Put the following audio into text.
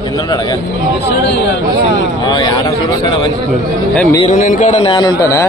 మీరు నేను కాడ నేను ఉంటానా?